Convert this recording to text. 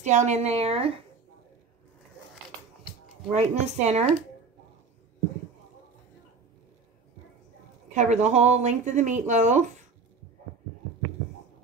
Down in there, right in the center. Cover the whole length of the meatloaf.